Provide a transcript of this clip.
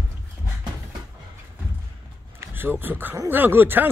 쑥쑥 항상 그 찬.